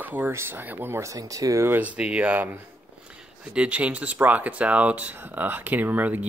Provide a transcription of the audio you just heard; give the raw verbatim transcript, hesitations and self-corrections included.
Of course, I got one more thing too, is the, um, I did change the sprockets out. Uh, I can't even remember the